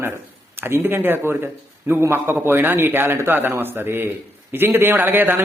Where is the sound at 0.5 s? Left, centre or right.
Right.